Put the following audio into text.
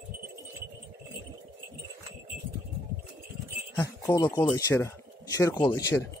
Heh, kola kola içeri. İçeri kola içeri.